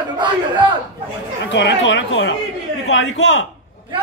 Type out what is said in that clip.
Ancora, ancora, ancora. Di qua, di qua.